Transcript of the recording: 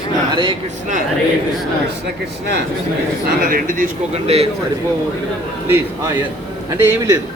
హరే కృష్ణ కృష్ణ కృష్ణ. నాన్న రెండు తీసుకోకండి, సరిపోవు ప్లీజ్. అంటే ఏమీ లేదు.